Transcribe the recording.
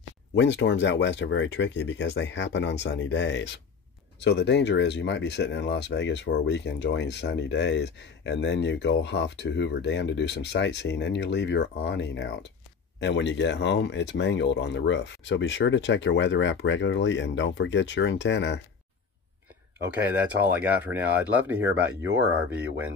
Windstorms out west are very tricky because they happen on sunny days. So the danger is you might be sitting in Las Vegas for a week enjoying sunny days, and then you go off to Hoover Dam to do some sightseeing and you leave your awning out. And when you get home, it's mangled on the roof. So be sure to check your weather app regularly and don't forget your antenna. Okay, that's all I got for now. I'd love to hear about your RV wind.